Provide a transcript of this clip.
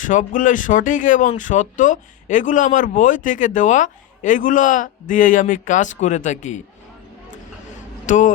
সবগুলোই সঠিক এবং সত্য। এগুলো আমার বই থেকে দেওয়া, এগুলো দিয়েই আমি কাজ করে থাকি। তো।